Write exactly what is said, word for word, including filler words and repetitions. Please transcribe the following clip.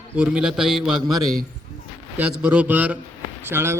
उर्मिलाताई वाघमारे, त्याचबरोबर शाळा.